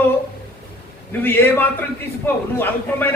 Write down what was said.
నువ్వు ఏ మాత్రం తీసిపోవు. నువ్వు అల్పమైన.